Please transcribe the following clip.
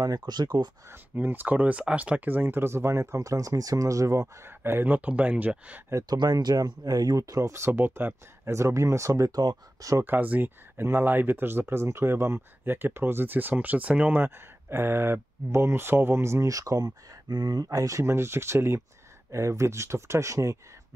Koszyków, więc skoro jest aż takie zainteresowanie tą transmisją na żywo, no to będzie. To będzie jutro w sobotę. Zrobimy sobie to przy okazji na live, też zaprezentuję Wam, jakie pozycje są przecenione bonusową zniżką, a jeśli będziecie chcieli wiedzieć to wcześniej,